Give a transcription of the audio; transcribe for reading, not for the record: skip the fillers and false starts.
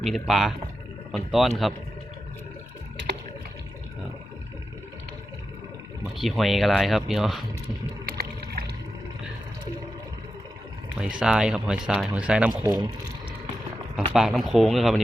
มีแต่ปลาอ่อนต้อนครับ มาขี้หอยกระไรครับพี่น้อง หอยทรายครับหอยทรายหอยทรายน้ำโขง ปลาปากน้ำโขงนะครับ